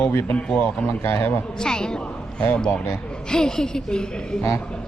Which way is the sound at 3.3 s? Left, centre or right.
Centre.